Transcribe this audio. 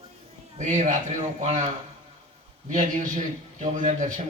એ રાત્રે રોકાણા, બીજા દિવસે તો બધા દર્શન.